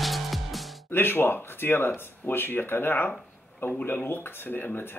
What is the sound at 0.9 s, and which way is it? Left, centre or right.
Speech, left.